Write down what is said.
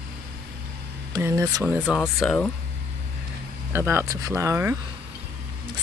And this one is also about to flower.